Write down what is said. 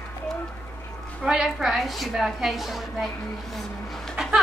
Right after I asked you about a case, I went back and didn't.